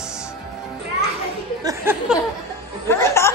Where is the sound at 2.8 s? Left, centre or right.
Centre.